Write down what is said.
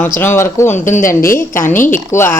సంవత్సరం వరకు ఉంటుందండి, కానీ ఎక్కువ.